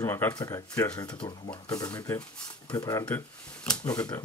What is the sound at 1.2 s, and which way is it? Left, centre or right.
Speech, centre.